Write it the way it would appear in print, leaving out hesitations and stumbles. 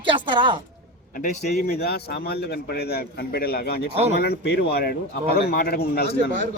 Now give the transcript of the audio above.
చేస్తారా? అంటే స్టేజ్ మీద సామాన్లు కనపడేలాగా అని చెప్పి సామాన్లను పేరు వాడాడు. ఆ పదం మాట్లాడకుండా ఉండాల్సిందే.